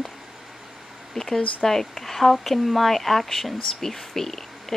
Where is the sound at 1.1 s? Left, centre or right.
Centre.